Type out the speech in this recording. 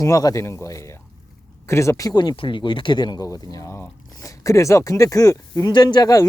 중화가 되는 거예요. 그래서 피곤이 풀리고 이렇게 되는 거거든요. 그래서 근데 그 음전자가